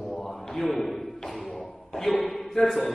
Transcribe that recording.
右左右，在走。